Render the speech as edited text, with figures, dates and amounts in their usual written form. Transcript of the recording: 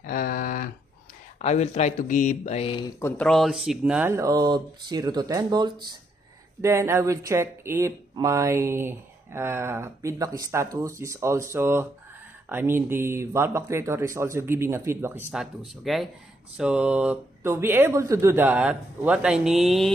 I will try to give a control signal of 0 to 10 volts. Then I will check if my feedback status is also, I mean the valve actuator is also giving a feedback status. Okay, so to be able to do that, what I need